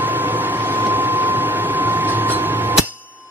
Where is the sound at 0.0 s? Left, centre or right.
Right.